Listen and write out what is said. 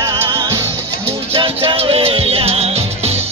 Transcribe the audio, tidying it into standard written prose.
Muchacha bella.